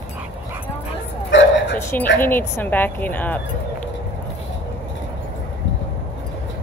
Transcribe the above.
So he needs some backing up.